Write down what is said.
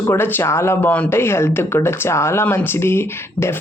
కూడా చాలా బాగుంటాయి, హెల్త్ కూడా చాలా మంచిది.